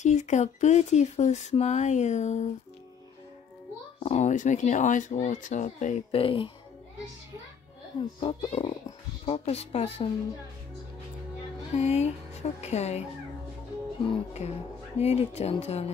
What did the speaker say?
She's got beautiful smile. Oh, it's making your eyes water, baby. Oh, proper spasm. Hey, it's okay. Okay, nearly done, darling.